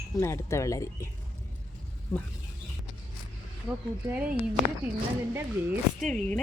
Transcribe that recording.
അടുത്ത വെള്ളരി. അപ്പോൾ കൂട്ടുകാരെ, ഇവർ തിന്നതിന്റെ വേസ്റ്റ് വീണ്.